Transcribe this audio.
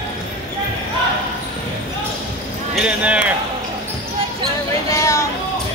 Get in there. Good rebound.